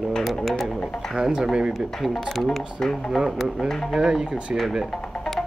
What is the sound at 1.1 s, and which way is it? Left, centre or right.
Speech, centre.